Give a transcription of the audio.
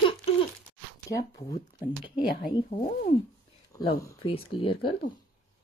क्या भूत बन के आई हो। लो फेस क्लियर कर दो।